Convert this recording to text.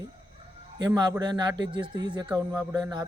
એમાં આપણે એને આરટીજીએસથી એ જ એકાઉન્ટમાં આપણે એને.